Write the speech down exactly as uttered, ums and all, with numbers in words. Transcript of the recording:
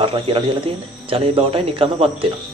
වර්ණ කියලා ලියලා තියෙන්නේ. ජලයේ බවටයි නිකම්ම පත් වෙනවා.